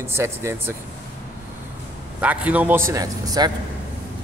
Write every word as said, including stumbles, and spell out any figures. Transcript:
vinte e sete dentes aqui. Tá aqui na homocinética, certo?